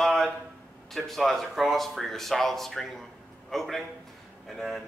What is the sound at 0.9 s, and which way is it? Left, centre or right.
A man's voice, centre.